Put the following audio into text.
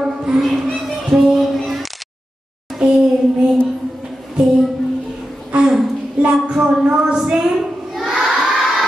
P, M, T, A. ¿La conocen?